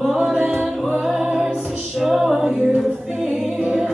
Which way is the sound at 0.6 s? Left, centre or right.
Centre.